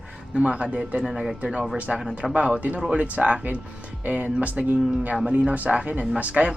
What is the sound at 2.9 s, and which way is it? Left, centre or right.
Speech, right.